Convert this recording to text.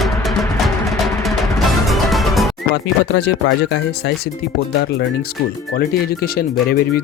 बातमीपत्राचे प्रायोजक आहे साई सिद्धी Poddar learning school. Quality education wherever we.